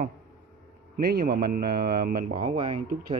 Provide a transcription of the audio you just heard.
Nếu như mà mình bỏ qua chút.